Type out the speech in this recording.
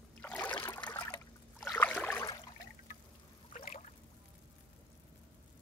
(no speech)